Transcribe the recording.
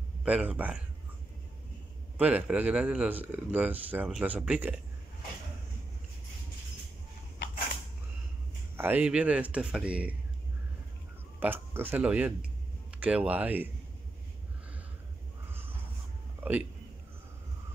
Menos mal. Bueno, espero que nadie los aplique. Ahí viene Stephanie. Para hacerlo bien. Qué guay. Uy.